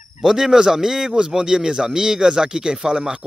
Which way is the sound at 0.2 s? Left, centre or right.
Centre.